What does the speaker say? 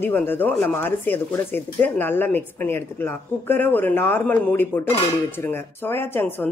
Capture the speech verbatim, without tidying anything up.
வந்ததும் நம்ம அரிசி அது கூட சேர்த்துட்டு நல்லா மிக்ஸ் பண்ணி எடுத்துக்கலாம். குக்கரை ஒரு நார்மல் மூடி போட்டு மூடி வச்சிருங்க. சோயா சங்க்ஸ் வந்து.